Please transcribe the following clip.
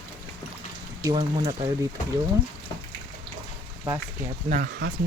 Iwan muna tayo dito yung basket na half.